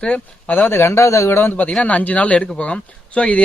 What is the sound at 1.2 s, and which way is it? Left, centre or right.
Speech, left.